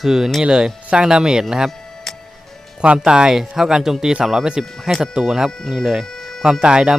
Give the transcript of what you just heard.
คือนี่เลยสร้าง damage นะครับ ความตายเท่าการโจมตี 380 ให้ศัตรูนะครับ นี่เลย ความตาย